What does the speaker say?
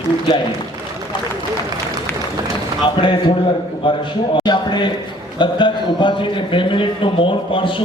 જય હિન્દ. આપણે થોડી વાર ઉભા રહીશું. આપણે બધા જ ઊભા થઈને 2 મિનિટનું મૌન પાળશું.